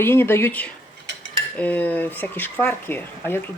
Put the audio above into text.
Україні дають всякі шкварки, а я тут.